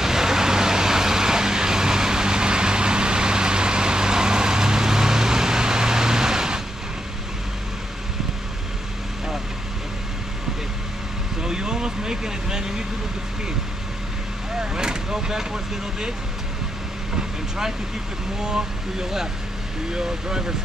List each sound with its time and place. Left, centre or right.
0.0 s vehicle: centre
11.4 s vehicle: right
14.6 s vehicle: right
17.1 s vehicle: centre
18.4 s speech: right